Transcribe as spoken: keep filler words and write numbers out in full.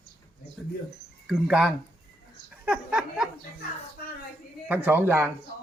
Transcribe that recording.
กึ่งกลาง ทั้งสองอย่าง